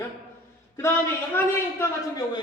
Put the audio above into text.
그 다음에 이 한해옥탄 같은 경우에.